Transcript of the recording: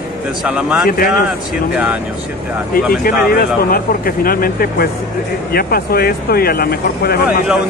De Salamanca. 7 años. 7 años, 7 años. ¿Y qué medidas tomar? Porque finalmente, pues, ya pasó esto y a lo mejor puede haber más. La